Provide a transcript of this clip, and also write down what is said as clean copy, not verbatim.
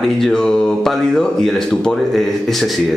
Amarillo pálido, y el estupor, ese sí.